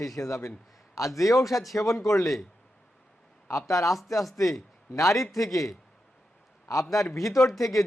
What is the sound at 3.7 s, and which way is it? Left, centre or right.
Speech, left.